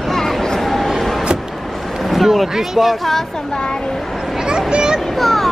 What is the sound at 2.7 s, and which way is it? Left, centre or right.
Speech, centre.